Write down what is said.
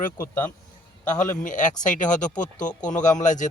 প্রয়োগ করতাম তাহলে এক সাইডে হয়তো পড়তো, কোনো গামলায় যেত।